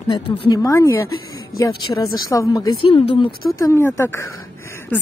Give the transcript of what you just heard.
На этом внимание. Я вчера зашла в магазин, думаю, кто-то меня так.